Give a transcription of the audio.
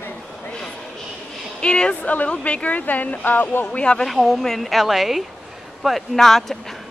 It is a little bigger than what we have at home in LA, but not.